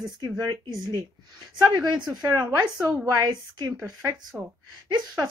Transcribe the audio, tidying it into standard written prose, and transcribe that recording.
The skin very easily. So I'll be going to Fair and White So White Skin Perfector. This